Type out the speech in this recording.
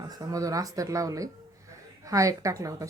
असं मधून अस्तर लावलंय. हा एक टाकला होता.